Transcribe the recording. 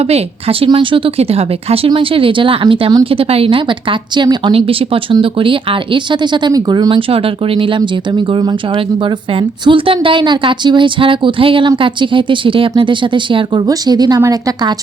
হবে, খাসির মাংসও তো খেতে হবে। খাসির মাংসের রেজালা আমি তেমন খেতে পারি না, বাট কাচ্চি আমি অনেক বেশি পছন্দ করি। আর এর সাথে সাথে আমি গরুর মাংস অর্ডার করে নিলাম, যেহেতু আমি গরুর মাংস অনেক বড় ফ্যান। সুলতান ডাইন আর কাচ্চি ভাই ছাড়া কোথায় গেলাম কাচ্চি খাইতে সেটাই আপনাদের সাথে শেয়ার করব। সেদিন আমার একটা কাজ